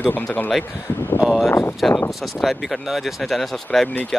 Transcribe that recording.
दो कम से कम लाइक, और चैनल को सब्सक्राइब भी करना जिसने चैनल सब्सक्राइब नहीं किया।